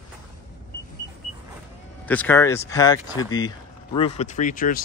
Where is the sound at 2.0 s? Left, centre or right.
Centre.